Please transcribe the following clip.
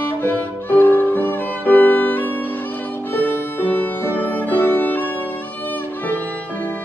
(no speech)